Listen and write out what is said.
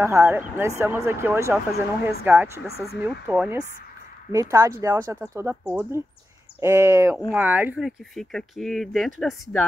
Rara. Nós estamos aqui hoje, ó, fazendo um resgate dessas miltônias. Metade dela já está toda podre. É uma árvore que fica aqui dentro da cidade.